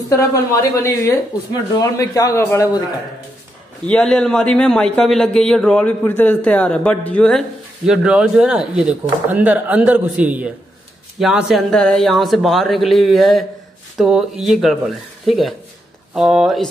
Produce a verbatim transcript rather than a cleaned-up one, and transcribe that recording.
उस तरफ अलमारी बनी हुई है, उसमें ड्रॉअर में क्या गड़बड़ है वो दिखा। ये वाली अलमारी में माइका भी लग गई है, ड्रॉअर भी पूरी तरह से तैयार है, बट जो है ये ड्रॉअर जो है ना, ये देखो अंदर अंदर घुसी हुई है, यहाँ से अंदर है, यहाँ से बाहर निकली हुई है, तो ये गड़बड़ है, ठीक है। और इस।